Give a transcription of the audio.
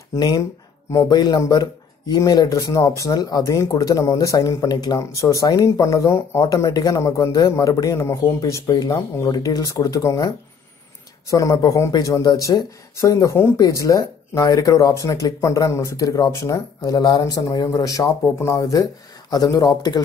Name, mobile number, email address வந்து optional, அதையும் கொடுத்து நம்ம வந்து சைன்இன் பண்ணிக்கலாம். So sign in பண்ணதும் ஆட்டோமேட்டிக்காக நமக்கு வந்து மறுபடியும் நம்ம ஹோம் பேஜ் போயிடலாம். உங்களோட டீட்டெயில்ஸ் கொடுத்துக்கோங்க. ஸோ நம்ம இப்போ ஹோம் பேஜ் வந்தாச்சு. ஸோ இந்த ஹோம் பேஜில் நான் இருக்கிற ஒரு ஆப்ஷனை கிளிக் பண்ணுறேன். நம்மளை சுற்றி இருக்கிற ஆப்ஷனை, அதில் லாரன்ஸ் அண்ட் மயோங்கிற ஷாப் ஓப்பன் ஆகுது. அது வந்து ஒரு ஆப்டிக்கல்.